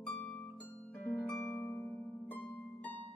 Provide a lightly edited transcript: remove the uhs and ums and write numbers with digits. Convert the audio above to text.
(no speech)